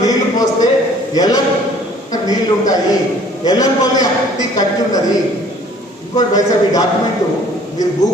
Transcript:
నీళ్లు పోస్తే నీళ్లు ఉంటాయి. ఎల్లంపల్లి అన్ని కట్టి ఉన్నది. ఇంకోటి బైసాబ్, ఈ డాక్యుమెంట్ మీరు.